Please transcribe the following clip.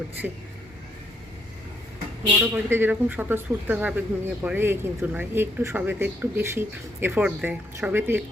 করছি। বড় পাখিটা যেরকম স্বতঃস্ফূর্তভাবে ঘুমিয়ে পড়ে, এ কিন্তু নয়, এ একটু সবেতে একটু বেশি এফোর্ট দেয়, সবেতে।